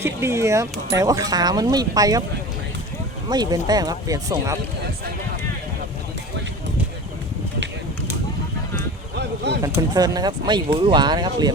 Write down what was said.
คิดดีครับ แต่ว่าขามันไม่ไปครับ ไม่เป็นแต้มครับ เปลี่ยนส่งครับ ดูกันเพลินๆนะครับ ไม่หวือหวานะครับเหลี่ยม